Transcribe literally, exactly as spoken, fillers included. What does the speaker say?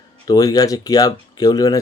তো ওই আছে কিয়া, কেউ নেবে না।